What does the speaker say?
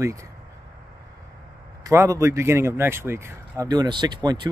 Week. Probably beginning of next week. I'm doing a 6.2